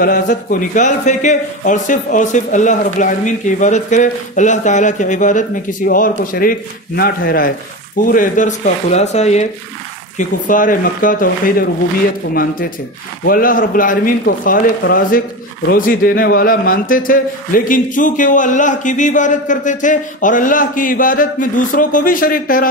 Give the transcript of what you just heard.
गलाज़त को निकाल फेंके और सिर्फ और सिर्फ अल्लाह रब्बुल आलमीन की इबादत करे, अल्लाह ताला की इबादत में किसी और को शरीक ना ठहराए। पूरे दर्स का खुलासा ये कि कुफ़ार मक्का तौहीद रुबूबियत को मानते थे, वो अल्लाह रब्बुल आलमीन को खालिक़, राज़िक, रोज़ी देने वाला मानते थे, लेकिन चूँकि वो अल्लाह की भी इबादत करते थे और अल्लाह की इबादत में दूसरों को भी शरीक ठहरा।